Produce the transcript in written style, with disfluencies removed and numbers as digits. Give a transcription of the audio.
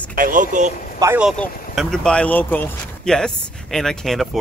Buy local. Buy local. Remember to buy local. Yes, and I can't afford.